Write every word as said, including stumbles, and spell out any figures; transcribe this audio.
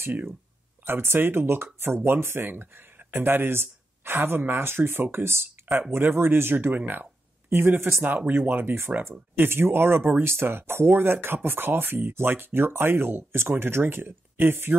To you, I would say to look for one thing, and that is have a mastery focus at whatever it is you're doing now, even if it's not where you want to be forever. If you are a barista, pour that cup of coffee like your idol is going to drink it. If you're